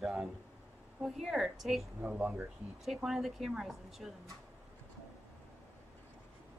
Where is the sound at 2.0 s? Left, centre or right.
Right.